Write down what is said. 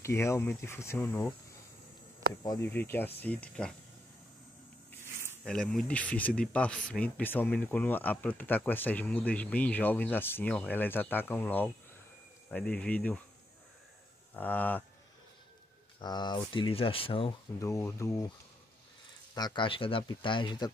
Que realmente funcionou. Você pode ver que a cítrica, ela é muito difícil de ir para frente, principalmente quando a planta tá com essas mudas bem jovens assim, ó, elas atacam logo. Mas devido a utilização da casca da pitaia, a gente tá